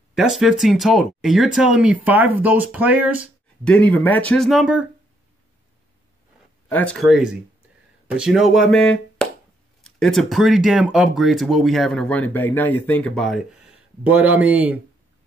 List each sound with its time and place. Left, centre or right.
0.1 s speech: centre
6.7 s speech: centre